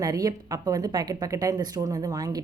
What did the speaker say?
நிறைய அப்போ வந்து பேக்கெட் பேக்கெட்டாக இந்த ஸ்டோன் வந்து வாங்கி.